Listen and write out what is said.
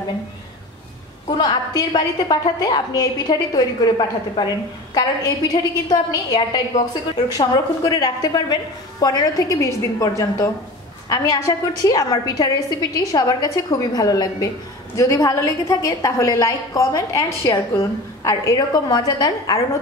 কোনো আত্মীয়ের বাড়িতে পাঠাতে আপনি এই পিঠাটি তৈরি করে পাঠাতে পারেন, কারণ এই পিঠাটি কিন্তু আপনি এয়ারটাইট বক্সে সংরক্ষণ করে রাখতে পারবেন 15 থেকে 20 দিন পর্যন্ত। আমি আশা করছি আমার পিঠার রেসিপিটি সবার কাছে খুবই ভালো লাগবে। যদি ভালো লেগে থাকে তাহলে like, comment and share করুন। আর এরকম মজাদার আরও